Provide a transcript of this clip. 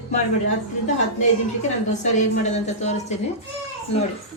ಮಾಡಬೇಡಿ. 10ರಿಂದ 15 ನಿಮಿಷಕ್ಕೆ ನಾನು ಬಸ್ಸಾರು ಹೇಗೆ ಮಾಡೋದಂತ ತೋರಿಸ್ತೀನಿ ನೋಡಿ.